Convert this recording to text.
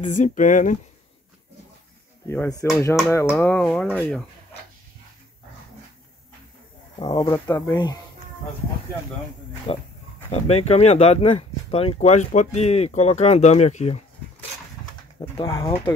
Desempenho, hein? E vai ser um janelão, olha aí, ó. A obra tá bem. Tá bem caminhada, né? Tá em quase, pode colocar andame aqui, ó. Já tá alta.